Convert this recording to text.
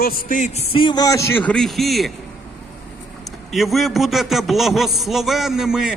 Простить всі ваші гріхи, і ви будете благословенними.